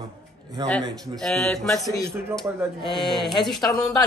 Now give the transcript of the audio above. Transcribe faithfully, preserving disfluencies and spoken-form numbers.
Realmente, no estúdio. É, como é que se diz? Estúdio é uma qualidade muito boa. É, registrar o nome da